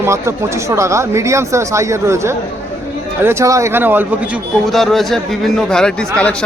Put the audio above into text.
মাত্র 2500 টাকা, মিডিয়াম সাইজের রয়েছে। আর এছাড়া এখানে অল্প কিছু কবুতর রয়েছে, বিভিন্ন ভ্যারাইটিস কালেকশন।